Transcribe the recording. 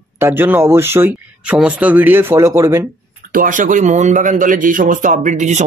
তার জন্য অবশ্যই সমস্ত ভিডিও ফলো করবেন। তো আশা করি মোহনবাগান দলে যেই সমস্ত আপডেট দিচ্ছি।